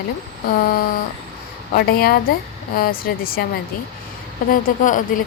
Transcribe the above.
ഉടയാതെ ശ്രദ്ധിച്ചാൽ മതി. അപ്പോൾ അതൊക്കെ ഇതിൽ.